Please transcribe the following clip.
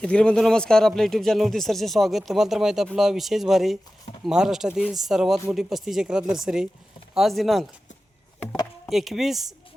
शेतकरी बंधू नमस्कार, आपल्या यूट्यूब चॅनलवरती सरचे स्वागत. तुम्हाला तर माहीत आहे, आपला विशेष भारी महाराष्ट्रातील सर्वात मोठी 35 एकरात नर्सरी. आज दिनांक 21.